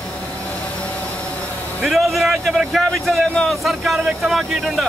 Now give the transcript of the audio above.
നിരോധനാജ്ഞ പ്രഖ്യാപിച്ചതെന്ന് സർക്കാർ വ്യക്തമാക്കിയിട്ടുണ്ട്.